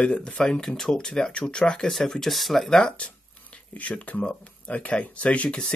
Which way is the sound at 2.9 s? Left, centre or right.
Left.